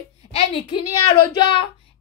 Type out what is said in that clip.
Ẹnì kíní á rojọ́.